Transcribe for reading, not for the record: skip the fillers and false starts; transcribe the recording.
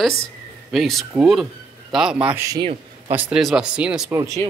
Esse bem escuro, tá? Machinho, com as três vacinas, prontinho.